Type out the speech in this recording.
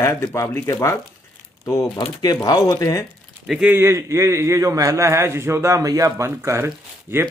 है दीपावली के बाद। तो भक्त के भाव होते हैं। देखिए ये जो महिला है यशोदा मैया बनकर ये।